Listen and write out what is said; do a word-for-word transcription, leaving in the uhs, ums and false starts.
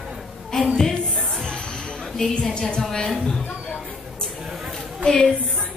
And this, ladies and gentlemen, is.